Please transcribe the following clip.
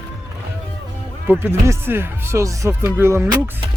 По підвісці все з автомобілем люкс.